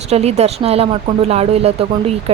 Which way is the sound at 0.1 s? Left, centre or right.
Right.